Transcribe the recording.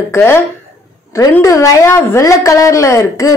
இருக்கு. ரெண்டு ரயா வெள்ளை கலர்ல இருக்கு.